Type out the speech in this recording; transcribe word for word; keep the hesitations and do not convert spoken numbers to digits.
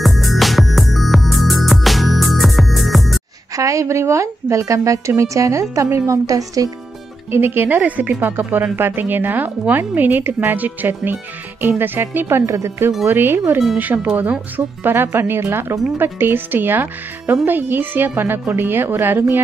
Hi everyone, welcome back to my channel Tamil Momtastic. இன்றைக்கி என்ன recipe பார்க்க போகிறோன்னு பார்த்தீங்கன்னா one minute magic chutney. இந்த சட்னி பண்ணுறதுக்கு ஒரே ஒரு நிமிஷம் போதும், சூப்பராக பண்ணிடலாம். ரொம்ப டேஸ்டியாக ரொம்ப ஈஸியாக பண்ணக்கூடிய ஒரு அருமையான